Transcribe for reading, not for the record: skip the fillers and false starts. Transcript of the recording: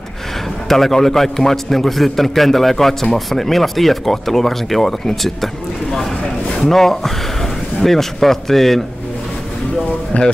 Tällä kaudella kaikki matsit niin sytyttänyt kentällä ja katsomassa, niin millaista IFK-ottelua varsinkin ootat nyt sitten? No, viimeksi kun pelattiin.